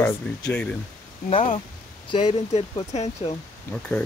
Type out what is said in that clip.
Me, Jaden. No, Jaden did potential. Okay.